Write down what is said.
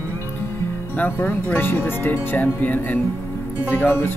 Now Khurram Qureshi, the state champion, and Dzigar.